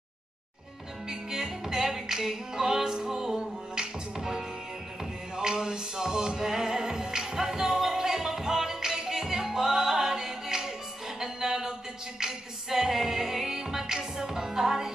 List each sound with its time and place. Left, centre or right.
1.0 s music: centre